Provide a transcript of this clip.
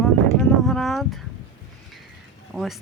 Виноград. Ось.